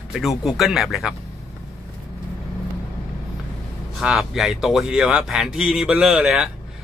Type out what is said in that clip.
ไปดู Google Map เลยครับ ภาพใหญ่โตทีเดียวฮะแผนที่นี่เบ้อเร่อเลยฮะ